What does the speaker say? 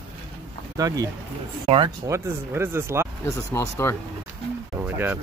Dougie. Art. What is this lot? It's a small store. Oh my god.